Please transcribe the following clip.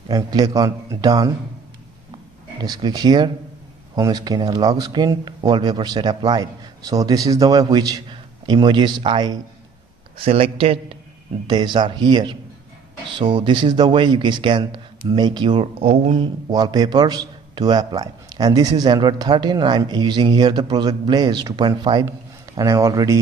And click on done. Just click here, home screen and lock screen, wallpaper set applied. So this is the way which emojis I selected, these are here. So this is the way you guys can make your own wallpapers to apply. And this is Android 13. I'm using here the Project Blaze 2.5, and I already